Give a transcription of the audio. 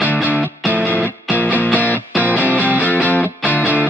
(no speech)